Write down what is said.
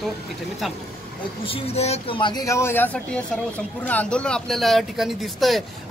इथे मी थांबतो. कृषी विधेयक मागे घ्यावं यासाठी हे सर्व संपूर्ण आंदोलन आपल्याला या ठिकाणी दिसतंय.